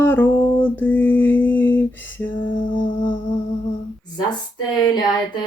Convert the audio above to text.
Народився. Застеляйте.